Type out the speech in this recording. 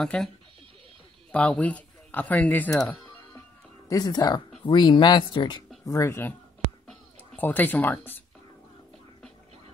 Duncan. About a week, I'm putting this is a remastered version. Quotation marks.